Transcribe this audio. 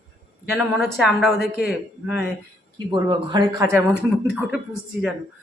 যেন মনে হচ্ছে আমরা ওদেরকে মানে কি বলবো, ঘরে খাঁচার মধ্যে বন্দি করে পুষছি যেন।